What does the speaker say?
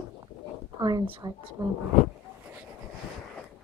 Iron sights, maybe.